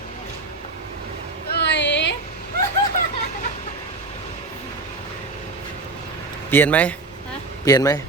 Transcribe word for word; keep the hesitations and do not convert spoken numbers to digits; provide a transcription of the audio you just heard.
เอ้ย เปลี่ยนไหม ฮะ เปลี่ยนไหม